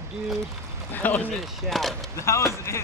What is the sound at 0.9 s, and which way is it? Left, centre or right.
Speech, left.